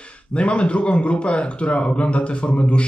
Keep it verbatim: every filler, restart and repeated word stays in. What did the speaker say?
No i mamy drugą grupę, która ogląda te formy dłuższe.